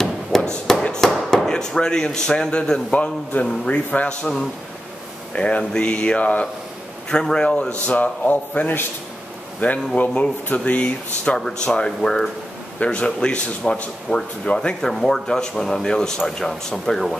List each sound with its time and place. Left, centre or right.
0.3 s tap: centre
1.3 s speech: centre; by 4.3 s left
5.3 s a man's voice: left
7.1 s speech: centre
7.8 s a man's voice: left
11.3 s speech: centre
12.7 s a man's voice: left
14.8 s speech: centre